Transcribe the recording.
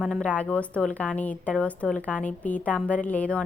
మనం రాగి వస్తువులు కానీ, ఇత్తడి వస్తువులు కానీ, పీతాంబరి లేదు.